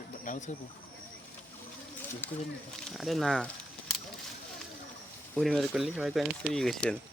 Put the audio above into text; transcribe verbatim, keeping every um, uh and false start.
আরে না, পরিমার করলে সবাই কয়েন চুরি গেছেন।